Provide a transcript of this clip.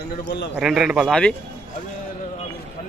రెండు రెండు పళ్ళు. అవి?